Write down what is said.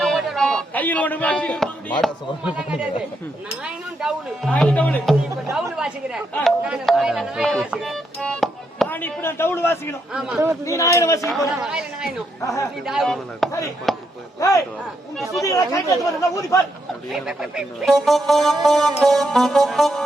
கையில் ஒண்ணு அடிச்சுட்டு. கிடையாது. நாயனும் டவுலு. நாயனும் டவுலு. நீ இப்ப டவுலு வாசிக்கிற, நான் வாயில நாயனை வாசிக்கிறேன். நான் இப்ப நான் டவுல் வாசிக்கணும். ஆமா. நீ நாயனை வாசிக்க போற. நான் வாயில நாயனும், நீ டவுலு. சரி. ஏய், உங்க சுதியெல்லாம் கரெக்டா பாரு, நான் ஊதி பாரு.